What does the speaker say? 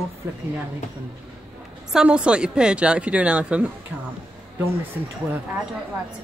Flipping elephant. Sam will sort your page out if you do an elephant. Can't. Don't listen to her. I don't like to.